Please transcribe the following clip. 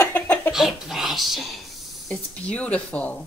My precious. It's beautiful.